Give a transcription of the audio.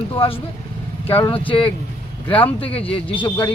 আসবে। কারণ হচ্ছে গ্রাম থেকে যেসব গাড়ি।